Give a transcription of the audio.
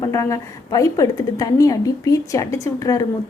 பண்ணுறாங்க, பைப் எடுத்துட்டு தண்ணி அடி பீச்சு அடிச்சு விட்டுறாரு முத்து.